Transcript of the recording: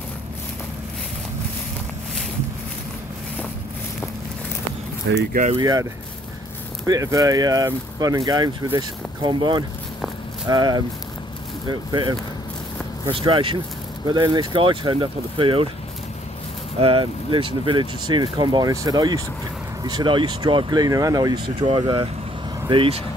There you go, we had a bit of a fun and games with this combine, a little bit of frustration, but then this guy turned up on the field, lives in the village, and seen his combine. He said, I used to drive Gleaner and I used to drive these.